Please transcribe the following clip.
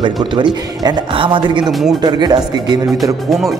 বের করতে পারি। অ্যান্ড আমাদের কিন্তু মূল টার্গেট আজকে গেমের ভিতরে কোনো